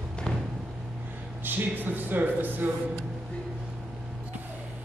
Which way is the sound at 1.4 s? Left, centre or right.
Right.